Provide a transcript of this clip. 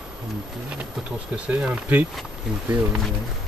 Je sais pas trop ce que c'est, un P. Une P, ouais.